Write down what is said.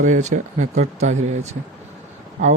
રહે છે અને ઘટતા જ રહે છે. આવો.